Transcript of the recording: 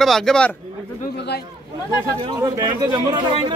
भाग बाहर।